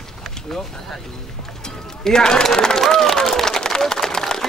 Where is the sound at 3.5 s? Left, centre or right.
Centre.